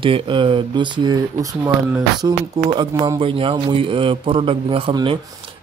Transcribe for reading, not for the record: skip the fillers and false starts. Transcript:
Dossier Ousmane Sonko ak Mame Mbaye Niang, muy Prodac bi nga xam ne.